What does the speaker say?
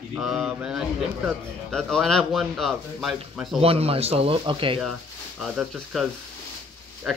And I think that's oh, and I have one my solo. One my solo. Okay. Yeah, that's just because I